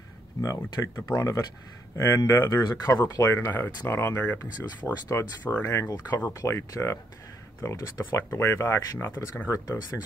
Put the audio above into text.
And that would take the brunt of it. And there's a cover plate, and it's not on there yet. You can see those four studs for an angled cover plate that'll just deflect the wave action. Not that it's going to hurt those things.